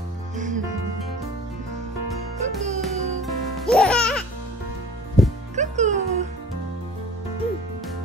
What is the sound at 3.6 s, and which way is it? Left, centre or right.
Music, centre.